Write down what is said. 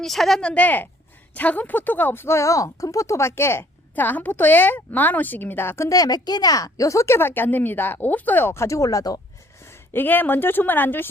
찾았는데 작은 포토가 없어요. 큰 포토밖에. 자, 한 포토에 10,000원씩입니다. 근데 몇 개냐? 6개밖에 안 됩니다. 없어요. 가지고 올라도. 이게 먼저 주문 안 주시.